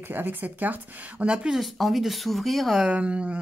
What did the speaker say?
Avec cette carte, on a plus envie de s'ouvrir.